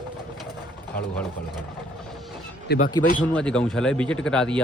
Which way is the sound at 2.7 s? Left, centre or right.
Left.